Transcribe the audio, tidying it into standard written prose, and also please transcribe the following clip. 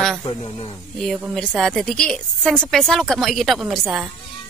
Banana. Iya, pemirsa. Jadi ki sing spesial gak mau iki tok, pemirsa.